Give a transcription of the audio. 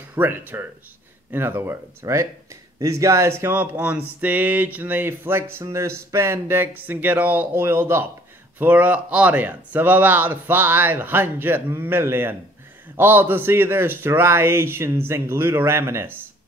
Predators, in other words, right? These guys come up on stage and they flex in their spandex and get all oiled up for an audience of about 500 million, all to see their striations and gluteraminus.